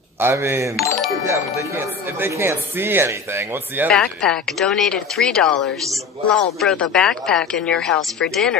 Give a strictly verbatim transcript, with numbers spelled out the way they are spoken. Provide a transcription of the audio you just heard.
I mean, yeah, but they can't, if they can't see anything, what's the energy? Backpack donated three dollars. Lol, bro, the backpack in your house for dinner.